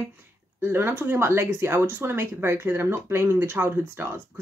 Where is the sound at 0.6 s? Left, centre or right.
Right.